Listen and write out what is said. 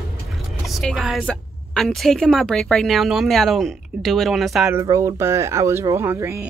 Hey guys, I'm taking my break right now. Normally I don't do it on the side of the road, but I was real hungry.